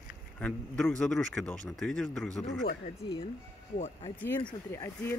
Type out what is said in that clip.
Друг за дружкой должны. Ты видишь, друг за дружкой? Ну вот, один. Вот, один, смотри, один.